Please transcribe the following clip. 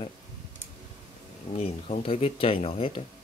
Nhìn không thấy vết chày nào hết đấy.